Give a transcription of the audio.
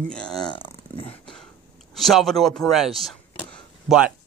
Salvador Perez. But